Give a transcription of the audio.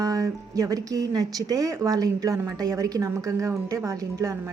ఎవరికి నచ్చితే వాళ్ళ ఇంట్లో అనమాట. ఎవరికి నమ్మకంగా ఉంటే వాళ్ళ ఇంట్లో అనమాట.